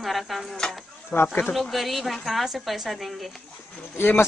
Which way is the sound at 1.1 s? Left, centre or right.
Left.